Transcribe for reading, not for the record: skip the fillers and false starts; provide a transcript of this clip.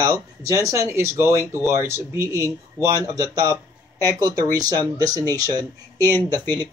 Gensan is going towards being one of the top ecotourism destination in the Philippines.